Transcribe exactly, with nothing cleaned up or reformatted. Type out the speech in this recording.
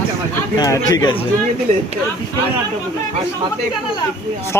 হ্যাঁ, ঠিক আছে। জমিয়ে দিলে আর সাথে একটু।